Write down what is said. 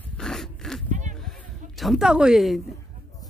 젊다고 해.